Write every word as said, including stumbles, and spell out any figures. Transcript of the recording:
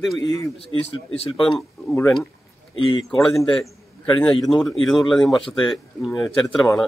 ഇത് ഈ ഈ ശില്പം മുഴുവൻ ഈ കോളേജിന്റെ കഴിഞ്ഞ ഇരുന്നൂറ് ഇരുന്നൂറിലധികം വർഷത്തെ ചരിത്രമാണ്.